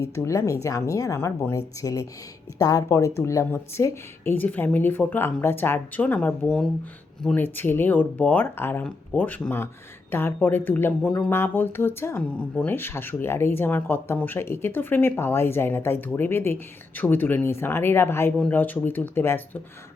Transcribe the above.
তুললাম, এই যে আমি আর আমার বোনের ছেলে। তারপরে তুললাম হচ্ছে এই যে ফ্যামিলি ফটো, আমরা চারজন, আমার বোন, বোনের ছেলে, ওর বর আর ওর মা। তারপরে তুললাম বোনের মা বলতে হচ্ছে বোনের শাশুড়ি। আর এই যে আমার কর্তামশাই, একে তো ফ্রেমে পাওয়াই যায় না, তাই ধরে বেঁধে ছবি তুলে নিয়েছিলাম। আর এরা ভাই বোনরাও ছবি তুলতে ব্যস্ত।